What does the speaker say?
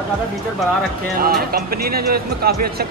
ज़्यादा फीचर बढ़ा रखे हैं। हाँ, कंपनी ने जो इसमें काफ़ी अच्छा।